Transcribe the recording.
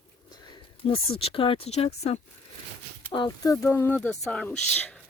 Nasıl çıkartacaksam altta dalına da sarmış.